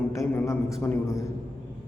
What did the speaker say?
Time நல்லா mix பண்ணி விடுங்க.